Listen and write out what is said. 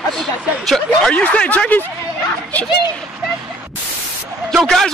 I think that's Chuck E. Are you saying Chuck E.? Yo, guys,